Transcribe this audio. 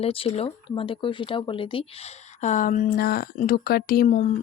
ছিল, তোমাদেরকেও সেটাও বলে দিই। ধূপকাঠি, মোম।